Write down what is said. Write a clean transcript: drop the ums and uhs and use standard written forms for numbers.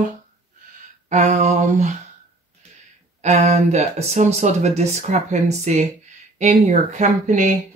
And some sort of a discrepancy in your company.